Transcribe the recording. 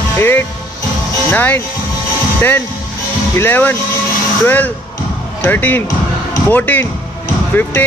8 9 10 11 12 13 14 15।